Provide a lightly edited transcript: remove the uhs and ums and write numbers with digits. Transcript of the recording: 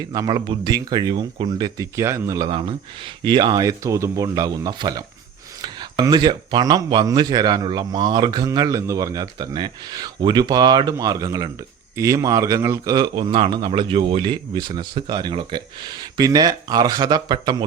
നമ്മളെ ബുദ്ധിയും കഴിവും കൊണ്ടെത്തിക്കുക എന്നുള്ളതാണ് ഈ ആയത്ത് ഓതുമ്പോൾ ഉണ്ടാകുന്ന ഫലം. പണം വന്നു ചേരാനുള്ള മാർഗങ്ങൾ എന്ന് പറഞ്ഞാൽ തന്നെ ഒരുപാട് മാർഗങ്ങളുണ്ട്. ഈ മാർഗങ്ങൾക്ക് ഒന്നാണ് നമ്മളെ ജോലി, ബിസിനസ് കാര്യങ്ങളൊക്കെ. പിന്നെ അർഹതപ്പെട്ട.